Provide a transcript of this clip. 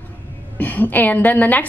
And then the next